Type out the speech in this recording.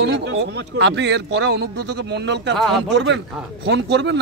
আপনি এরপরে অনুব্রতকে মন্ডলকে ফোন করবেন, ফোন করবেন।